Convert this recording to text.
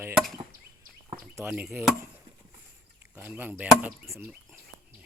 ขั้นตอนนี้คือ การวางแบบครับ